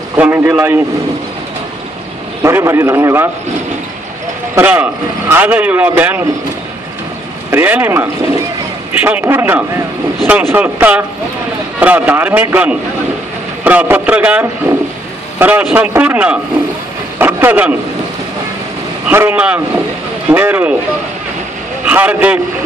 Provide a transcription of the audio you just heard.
कमिटीलाई भरिभरि धन्यवाद। र आज यो अभियान र्यालीमा सम्पूर्ण सङ्घ संस्था र धार्मिकगण र पत्रकार र सम्पूर्ण भक्तजनहरूमा मेरो हार्दिक।